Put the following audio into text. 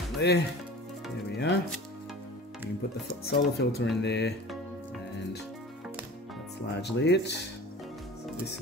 There we are. You can put the solar filter in there, and that's largely it. So this